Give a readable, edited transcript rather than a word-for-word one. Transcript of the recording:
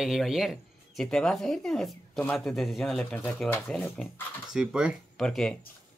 Dije yo ayer, si te vas a ir, tienes que tomar tus decisiones, le pensás que vas a hacer, ¿o qué? Sí, pues. Porque.